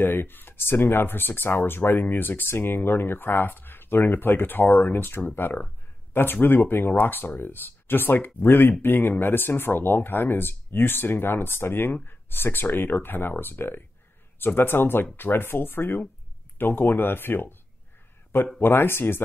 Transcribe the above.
Day, sitting down for 6 hours, writing music, singing, learning your craft, learning to play guitar or an instrument better. That's really what being a rock star is. Just like really being in medicine for a long time is you sitting down and studying 6 or 8 or 10 hours a day. So if that sounds like dreadful for you, don't go into that field. But what I see is that